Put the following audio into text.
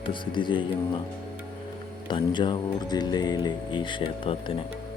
സ്ഥിതി ചെയ്യുന്ന തഞ്ചാവൂർ ജില്ലയിലെ ഈ ക്ഷേത്രത്തിന്.